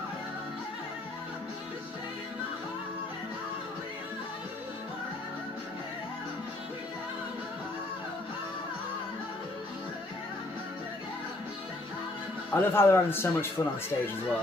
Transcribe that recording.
I love how they're having so much fun on stage as well.